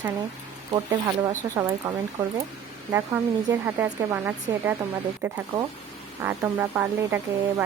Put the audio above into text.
এখানে পড়তে ভালোবাসো সবাই কমেন্ট করবে। দেখো আমি নিজের হাতে আজকে বানাচ্ছি এটা, তোমরা দেখতে থাকো। আর তোমরা পারলে এটাকে।